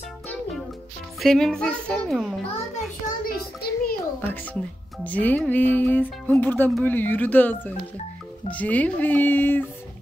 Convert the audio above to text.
İstemiyor. Sevmemizi istemiyor mu? Bazen şu anda istemiyor. Bak şimdi. Ceviz. Buradan böyle yürüdü az önce. Ceviz.